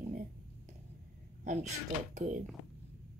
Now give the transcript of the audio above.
Man. I'm just that good.